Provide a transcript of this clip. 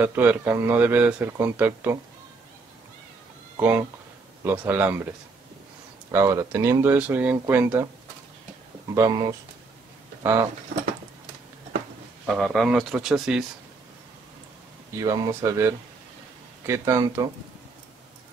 La tuerca no debe de hacer contacto con los alambres. Ahora, teniendo eso en cuenta, vamos a agarrar nuestro chasis y vamos a ver qué tanto.